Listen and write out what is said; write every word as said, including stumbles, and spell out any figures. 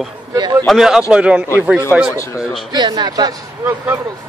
Yeah. I'm going to upload it on every Facebook page. Yeah, no, but...